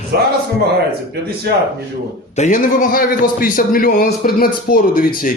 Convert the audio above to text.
Зараз вимагається 50 мільйонів. Та я не вимагаю від вас 50 мільйонів, у нас предмет спору, дивіться.